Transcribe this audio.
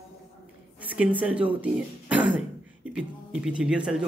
Skin cell जो होती हैं, इपिथेलियल सेल जो।